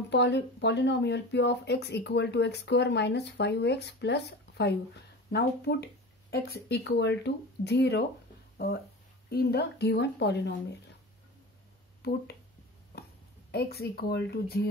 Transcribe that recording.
Polynomial p of x equal to x square minus 5x plus 5. Now put x equal to 0 in the given polynomial. Put x equal to 0.